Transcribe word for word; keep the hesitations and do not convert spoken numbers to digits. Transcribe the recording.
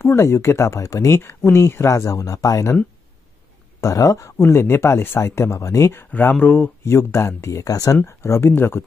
पूर्ण योग्यता भए पनि उनी राजा हुन पाएनन्, तर उनले नेपाली साहित्यमा भने राम्रो योगदान दिएका छन्। रविन्द्रको।